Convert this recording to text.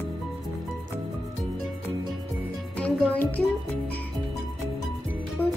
I'm going to put